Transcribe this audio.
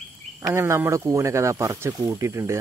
അങ്ങനെ നമ്മുടെ കൂനൊക്കെ അതാ പറിച്ച് കൂട്ടിയിട്ടുണ്ട്.